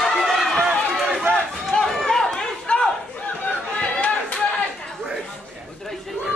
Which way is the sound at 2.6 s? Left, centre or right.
Centre.